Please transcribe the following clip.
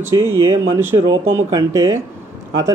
ఏ మనిషి రూపము కంటే అతని.